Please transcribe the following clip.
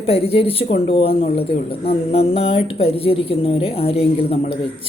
പരിചരിച്ച് കൊണ്ടുപോകാന്നുള്ളതേ ഉള്ളൂ. നന്നായിട്ട് പരിചരിക്കുന്നവരെ ആരെയെങ്കിലും നമ്മൾ വെച്ച്.